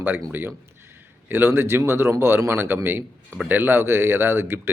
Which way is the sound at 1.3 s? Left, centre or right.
Right.